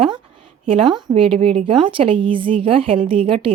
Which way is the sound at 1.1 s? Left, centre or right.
Right.